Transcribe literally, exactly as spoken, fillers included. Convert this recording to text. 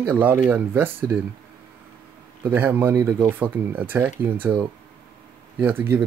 A lot of you are invested in, but they have money to go fucking attack you until you have to give it.